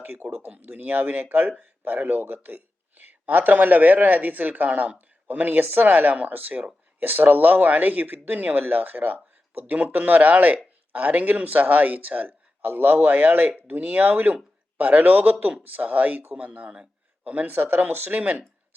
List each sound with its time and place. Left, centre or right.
0.0 s speech: right
0.3 s speech: right
0.5 s speech: right
17.5 s speech: right